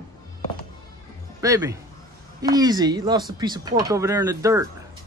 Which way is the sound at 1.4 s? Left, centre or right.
Centre.